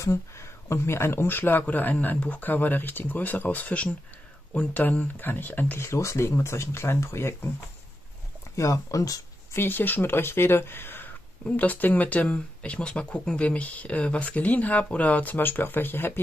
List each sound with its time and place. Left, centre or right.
0.0 s speech: left
5.9 s speech: left
8.5 s speech: left
9.6 s speech: left